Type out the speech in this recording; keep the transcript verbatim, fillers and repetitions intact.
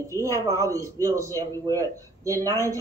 If you have all these bills everywhere, then nine